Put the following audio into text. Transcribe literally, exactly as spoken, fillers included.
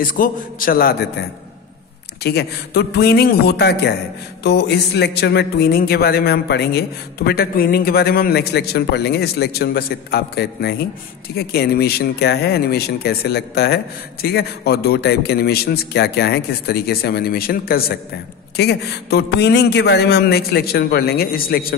इसको चला देते हैं, ठीक है। तो ट्वीनिंग होता क्या है, तो इस लेक्चर में ट्वीनिंग के बारे में हम पढ़ेंगे। तो बेटा ट्वीनिंग के बारे में हम नेक्स्ट लेक्चर में पढ़ लेंगे, इस लेक्चर में बस इत, आपका इतना ही, ठीक है, कि एनिमेशन क्या है, एनिमेशन कैसे लगता है, ठीक है, और दो टाइप के एनिमेशंस क्या क्या हैं, किस तरीके से हम एनिमेशन कर सकते हैं, ठीक है। तो ट्वीनिंग के बारे में हम नेक्स्ट लेक्चर में पढ़ लेंगे, इस लेक्चर।